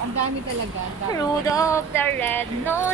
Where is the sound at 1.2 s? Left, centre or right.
Centre.